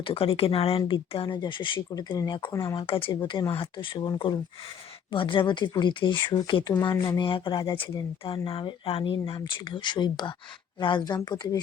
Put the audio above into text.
ব্রতকারীকে নারায়ণ বিদ্বান ও যশস্বী করে তোলেন। এখন আমার কাছে ব্রতের মাহাত্ম্য শ্রবণ করুন। ভদ্রাবতী পুরীতে সুকেতুমান নামে এক রাজা ছিলেন। তার রানীর নাম ছিল শৈব্যা। রাজদম্পতি বেশ।